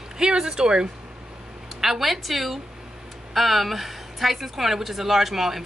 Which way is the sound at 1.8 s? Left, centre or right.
Centre.